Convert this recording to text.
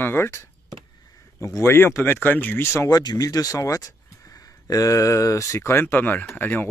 Volts. Donc vous voyez, on peut mettre quand même du 800 watts, du 1200 watts. C'est quand même pas mal. Allez, on